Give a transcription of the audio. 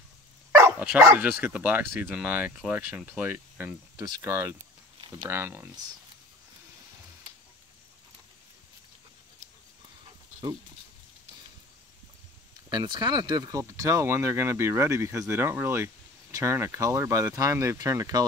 I'll try to just get the black seeds in my collection plate and discard the brown ones. Oh. And it's kind of difficult to tell when they're going to be ready because they don't really turn a color. By the time they've turned a color,